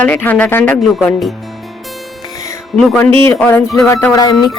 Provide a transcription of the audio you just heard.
ঠান্ডা ঠান্ডা গ্লুকন-ডি, গ্লুকন-ডির অরেঞ্জ ফ্লেভারটা ওরা এমনি।